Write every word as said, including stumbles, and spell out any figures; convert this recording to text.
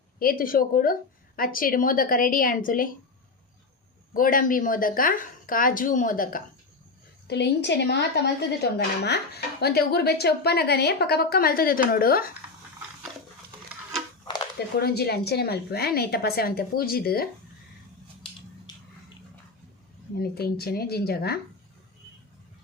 ಏತು ಶೋಕುಡು ಅಚ್ಚಿಡು modak ready ಆಂತುಲೆ. ಗೋಡಂಬಿ ಮೋದಕ, ಕಾಜು ಮೋದಕ ತುಲೆ. ಇಂಚೆನೆ ಮಾತ ಮಲ್ತದೆ ತೊಂಗಣಮ್ಮ. ಒಂತೆ ಉಗುರು ಬೆಚ್ಚ ಉಪ್ಪನಗನೆ ಪಕ್ಕ ಪಕ್ಕ ಮಲ್ತದೆ ನೋಡು. ಕೊಡೊಂಜಿಲ ಅಂಚನೆ ಮಲ್ಪುವೆ. ನೈತ ಪಸೆ ಒಂತೆ ಪೂಜಿದು. ಏನಿತ್ತೆ ಇಂಚೆನೆ ಜಿಂಜಗ.